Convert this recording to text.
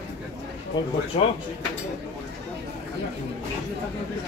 Bo co?